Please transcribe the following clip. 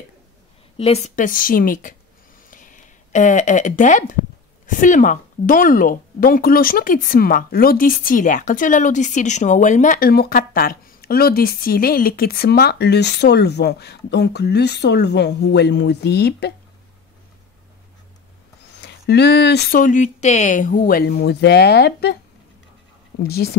L'espèce chimique داب في الماء، dans l'eau. Donc l'eau شنو كيتسمى؟ L'eau distillée. عقلتو على l'eau distillée شنو هو؟ الماء المقطر. L'eau distillée اللي كيتسمى le solvant. Donc le solvant هو المذيب، le soluté هو المذاب، الجسم.